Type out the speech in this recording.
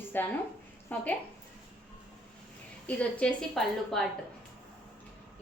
చూపిస్తాను. ఓకే, ఇది వచ్చేసి పళ్ళు పార్ట్.